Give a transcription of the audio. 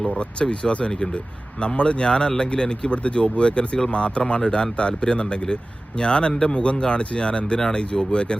ഉറച്ച വിശ്വാസം എനിക്കുണ്ട്. ഞാനല്ലെങ്കിൽ എനിക്ക് ഇവിടുത്തെ ജോബ് വേക്കൻസികൾ മാത്രമാണ് ഇടാൻ താല്പര്യം എന്നുണ്ടെങ്കിൽ ഞാൻ എന്റെ മുഖം കാണിച്ച് ഞാൻ എന്തിനാണ് ഈ ജോബ് വേക്കൻസി